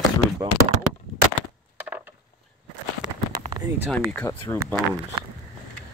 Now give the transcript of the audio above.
Through bone. Anytime you cut through bones,